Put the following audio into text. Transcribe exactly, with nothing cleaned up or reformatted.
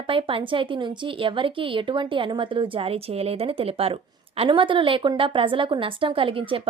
పై పంచాయతీ నుంచి ఎవరికీ ఎటువంటి అనుమతులు జారీ చేయలేదని తెలిపారు. అనుమతులు లేకుండా ప్రజలకు నష్టం కలిగించే.